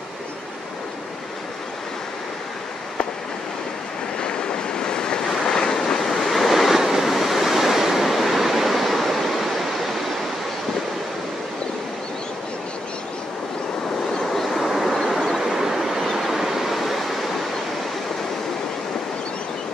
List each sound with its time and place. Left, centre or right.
4.2 s waves: left
5.3 s vehicle: centre
5.9 s waves: centre
14.3 s vehicle: centre
15.3 s vehicle: centre